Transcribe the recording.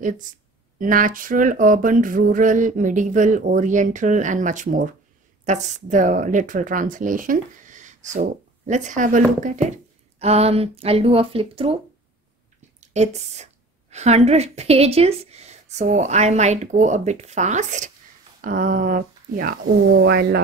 It's natural, urban, rural, medieval, oriental, and much more. That's the literal translation. So let's have a look at it. I'll do a flip through. It's 100 pages, so I might go a bit fast. Yeah, oh, I love.